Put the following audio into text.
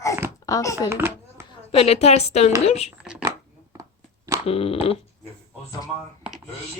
Aferin. Böyle ters döndür. O zaman.